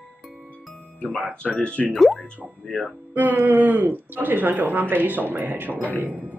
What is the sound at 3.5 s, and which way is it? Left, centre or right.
Speech, right.